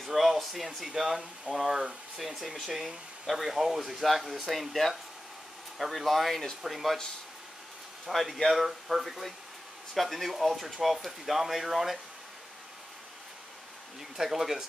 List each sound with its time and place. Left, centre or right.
0.0 s speech: centre
8.1 s speech: centre
14.1 s speech: centre